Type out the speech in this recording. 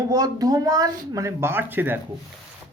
ক্রমবর্ধমান মানে বাড়ছে দেখো।